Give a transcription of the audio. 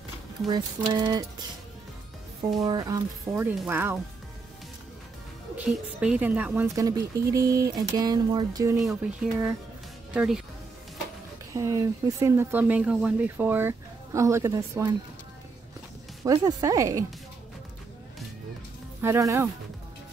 Wristlet for 40. Wow. Kate Spade, and that one's going to be 80. Again, more Dooney over here. 30. Okay, we've seen the flamingo one before. Oh, look at this one. What does it say? I don't know.